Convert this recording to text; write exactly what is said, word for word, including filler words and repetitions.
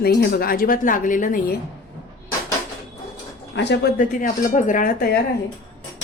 नाही. हे बघा, अजिबात लागलेलं नाहीये. अशा पद्धतीने आपला भगराळा तयार आहे.